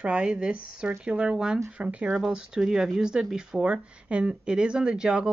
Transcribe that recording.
Try this circular one from Caribelle Studio. I've used it before, and it is on the joggle